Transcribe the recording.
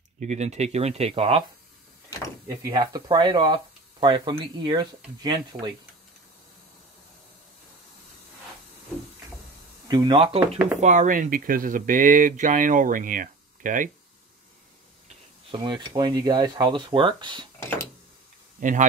You can then take your intake off. If you have to pry it off, pry it from the ears gently. Do not go too far in because there's a big giant O-ring here, okay? So I'm going to explain to you guys how this works and how